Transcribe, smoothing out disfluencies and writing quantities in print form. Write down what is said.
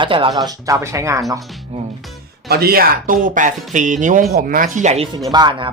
แล้วแต่เราจะเอาไปใช้งานเนาะ พอดีอ่ะตู้ 84 นิ้วของผมนะที่ใหญ่ที่สุดในบ้านนะครับ